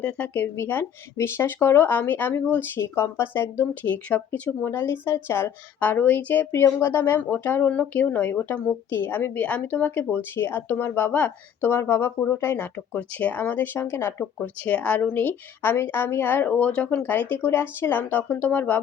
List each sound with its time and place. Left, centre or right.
0.0 s speech: centre
0.4 s a woman's voice: left
14.4 s a woman's voice: centre